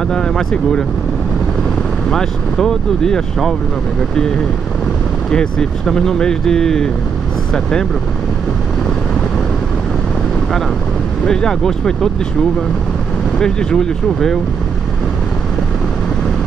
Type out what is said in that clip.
É mais segura. Mas todo dia chove, meu amigo, aqui em Recife. Estamos no mês de setembro. Caramba, mês de agosto foi todo de chuva. Mês de julho choveu.